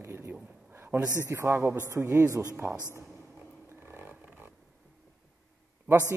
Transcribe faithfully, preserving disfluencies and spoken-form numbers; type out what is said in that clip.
Und es ist die Frage, ob es zu Jesus passt. Was